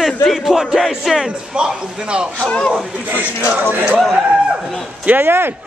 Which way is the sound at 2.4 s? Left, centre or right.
Centre.